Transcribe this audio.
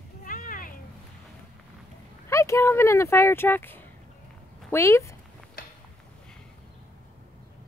Hi, Calvin in the fire truck. Wave.